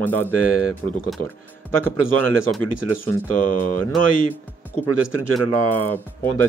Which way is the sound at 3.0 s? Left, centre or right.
Centre.